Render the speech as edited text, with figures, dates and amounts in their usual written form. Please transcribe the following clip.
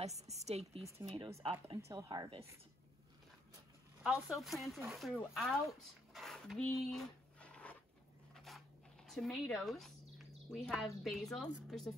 Stake these tomatoes up until harvest. Also planted throughout the tomatoes, we have basil. There's a